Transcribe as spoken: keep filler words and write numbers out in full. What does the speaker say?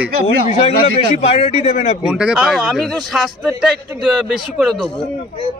কোন বিষয়গুলো বেশি প্রায়োরিটি দেবেন আপনি? কোনটাকে? আমি তো স্বাস্থ্যেরটা একটু বেশি করে দেবো।